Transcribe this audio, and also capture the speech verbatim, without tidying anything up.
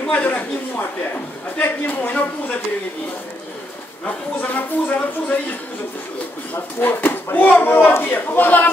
Внимательно к нему опять. Опять к нему и на пузо переведи. На пузо, на пузо, на пузо, видишь, пузо пустое. О, молодец!